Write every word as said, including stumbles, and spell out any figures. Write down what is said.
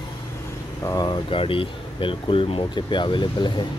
गाड़ी बिल्कुल मौके पे अवेलेबल है।